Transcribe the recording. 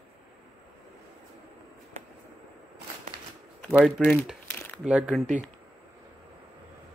White print, black घंटी।